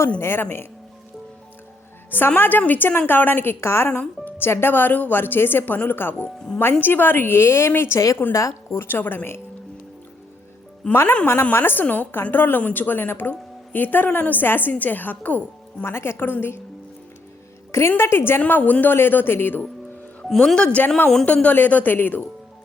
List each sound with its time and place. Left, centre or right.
0.2 s a woman's voice: left
2.0 s a woman's voice: left
6.2 s speech: centre
6.6 s a woman's voice: left
8.3 s a woman's voice: left
8.9 s a woman's voice: left
10.8 s a woman's voice: left
11.5 s a woman's voice: left
15.8 s a woman's voice: left
17.7 s a woman's voice: left
20.3 s speech: centre
20.6 s a woman's voice: left